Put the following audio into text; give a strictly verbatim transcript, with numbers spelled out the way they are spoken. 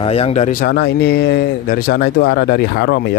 Nah, yang dari sana ini, dari sana itu arah dari Haram ya.